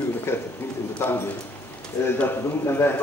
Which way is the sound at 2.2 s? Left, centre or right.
Left.